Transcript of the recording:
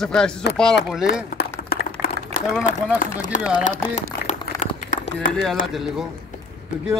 Σας ευχαριστήσω πάρα πολύ. Θέλω να φωνάξω τον κύριο Αράπη. Κύριε Ηλία, ελάτε λίγο. Τον κύριο